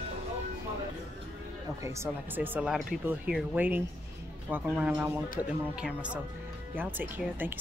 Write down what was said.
Okay, so like I said, it's a lot of people here waiting, walking around. I don't want to put them on camera. So y'all take care. Thank you.